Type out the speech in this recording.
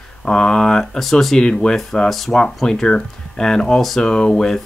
associated with swap pointer and also with